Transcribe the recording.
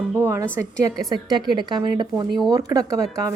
സംഭവമാണ് സെറ്റാക്കി എടുക്കാൻ വേണ്ടിയിട്ട് പോകുന്നത്. ഈ ഓർക്കിഡൊക്കെ വെക്കാൻ.